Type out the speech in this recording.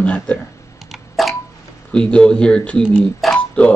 That there. If we go here to the store.